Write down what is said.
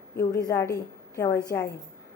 एवढी जाडी ठेवायची आहे.